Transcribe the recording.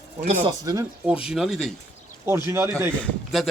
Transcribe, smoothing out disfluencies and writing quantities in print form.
Kısaslının orijinali değil. Orijinali değil. Dede.